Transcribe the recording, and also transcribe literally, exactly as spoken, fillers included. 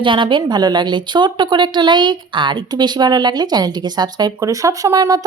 জানাবেন। ভালো লাগলে ছোট্ট করে একটা লাইক, আর একটু বেশি ভালো লাগলে চ্যানেলটিকে সাবস্ক্রাইব করে সব সময়ের মতো।